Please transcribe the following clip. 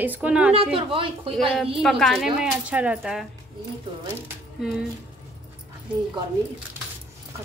इसको ना पकाने में अच्छा रहता है। गर्मी।